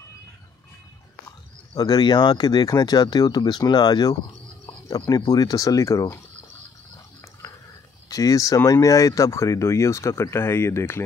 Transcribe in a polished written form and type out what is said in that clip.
अगर यहाँ आके देखना चाहते हो तो बिस्मिल्लाह आ जाओ, अपनी पूरी तसल्ली करो, चीज़ समझ में आए तब ख़रीदो। ये उसका कट्टा है, ये देख लें।